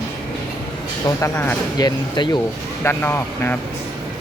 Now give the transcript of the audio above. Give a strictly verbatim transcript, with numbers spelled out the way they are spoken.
โซนตลาดเย็นจะอยู่ด้านนอกนะครับ